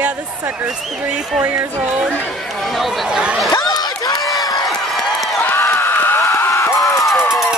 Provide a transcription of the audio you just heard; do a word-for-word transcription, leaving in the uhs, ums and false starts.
Yeah, this sucker's three, four years old. No, but